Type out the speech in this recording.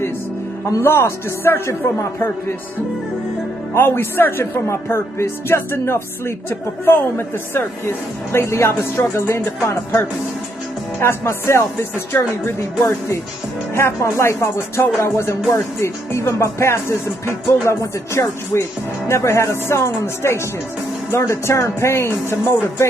I'm lost, just searching for my purpose. Always searching for my purpose. Just enough sleep to perform at the circus. Lately I've been struggling to find a purpose. Ask myself, is this journey really worth it? Half my life I was told I wasn't worth it. Even by pastors and people I went to church with. Never had a song on the stations. Learned to turn pain to motivation.